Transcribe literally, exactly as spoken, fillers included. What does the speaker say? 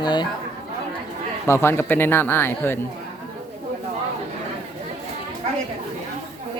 เอ้ย บ่าวควันก็เป็นในนามอ้ายเพิ่น